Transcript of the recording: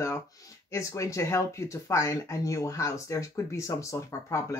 Is going to help you to find a new house. There could be some sort of a problem.